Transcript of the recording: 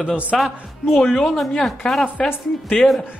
Dançar, não olhou na minha cara a festa inteira.